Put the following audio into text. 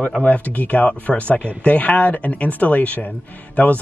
I'm gonna have to geek out for a second. They had an installation that was